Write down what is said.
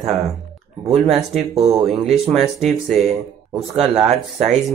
था। Bull mastiff को English mastiff से उसका लार्ज साइज।